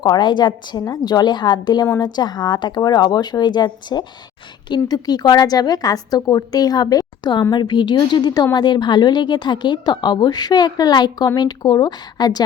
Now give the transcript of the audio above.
করাই যাচ্ছে না, জলে হাত দিলে মনে হচ্ছে হাত একেবারে অবশ হয়ে যাচ্ছে। কিন্তু কি করা যাবে, কাজ তো করতেই হবে। তো আমার ভিডিও যদি তোমাদের ভালো লেগে থাকে তো অবশ্যই একটা লাইক কমেন্ট করো। আর।